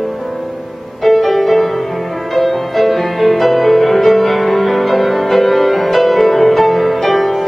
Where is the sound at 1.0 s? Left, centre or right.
Centre.